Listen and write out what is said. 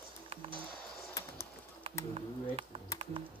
So do wrestling.